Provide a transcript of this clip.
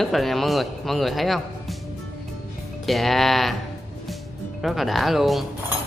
Nứt rồi nè mọi người thấy không? Chà, rất là đã luôn.